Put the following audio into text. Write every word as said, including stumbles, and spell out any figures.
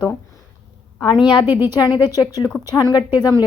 आणि या दिदीची आणि त्याची ॲक्च्युली खूप छान गट्टी जमली.